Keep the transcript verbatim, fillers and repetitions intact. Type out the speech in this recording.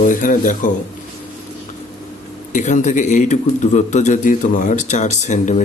এখানে দেখো, এখান থেকে এইটুকু দূরত্ব যদি তোমার চার সেন্টিমিটার।